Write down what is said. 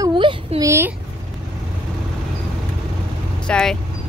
With me. Sorry.